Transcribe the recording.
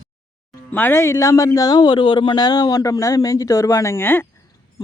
மழை இல்லாமல் இருந்தால் தான் ஒரு மணி நேரம் 1.5 மணி நேரம் மேய்ஞ்சிட்டு வருவானுங்க.